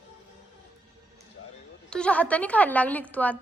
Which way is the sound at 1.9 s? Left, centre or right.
Centre.